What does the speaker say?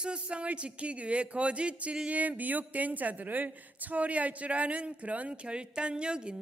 수성을 지키기 위해 거짓 진리에 미혹된 자들을 처리할 줄 아는 그런 결단력.